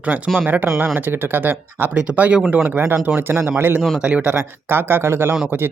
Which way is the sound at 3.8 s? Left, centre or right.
Centre.